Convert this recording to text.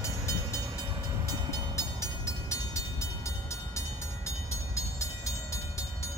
(no speech)